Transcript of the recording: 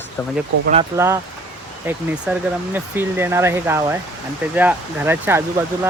म्हणजे कोकणातला एक निसर्गरम्य फील देणारं हे गाव आहे आणि त्याच्या घराच्या आजूबाजूला.